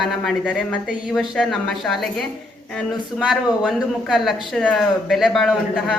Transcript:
ದಾನ ಮಾಡಿದ್ದಾರೆ. ಮತ್ತು ಈ ವರ್ಷ ನಮ್ಮ ಶಾಲೆಗೆ ಸುಮಾರು 1.75 ಲಕ್ಷ ಬೆಲೆ ಬಾಳುವಂತಹ.